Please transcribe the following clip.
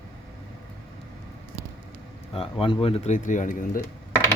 1.33 കാണിക്കുന്നുണ്ട്.